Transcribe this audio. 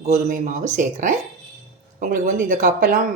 கோதுமை மாவு சேர்க்குறேன். உங்களுக்கு வந்து இந்த கப்பெல்லாம்